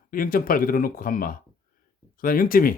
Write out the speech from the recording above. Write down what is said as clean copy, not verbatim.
0.8 그대로 놓고 감마. 그 다음 0.2.